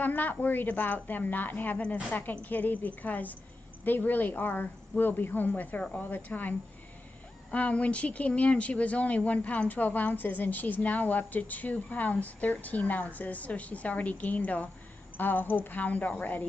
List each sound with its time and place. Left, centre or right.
0.0 s speech: left
7.5 s speech: centre